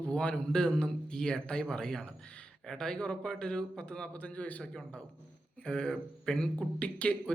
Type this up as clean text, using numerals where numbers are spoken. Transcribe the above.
പോകാനുണ്ട് എന്നും ഈ ഏട്ടായി പറയുകയാണ്. ഏട്ടായിക്ക് ഉറപ്പായിട്ടൊരു 10-45 വയസ്സൊക്കെ ഉണ്ടാവും. പെൺകുട്ടിക്ക്.